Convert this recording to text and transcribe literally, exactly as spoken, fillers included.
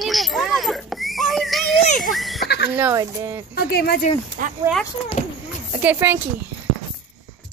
Oh my god. Oh, he made it! No, I didn't. Okay, my turn. That, we actually. Okay, Frankie.